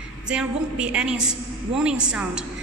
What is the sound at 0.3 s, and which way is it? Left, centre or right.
A man's voice, centre.